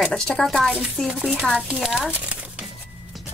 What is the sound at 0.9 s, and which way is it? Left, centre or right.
Speech, centre.